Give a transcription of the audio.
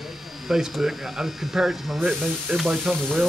Facebook. I compared it to my retina. Everybody told me, well,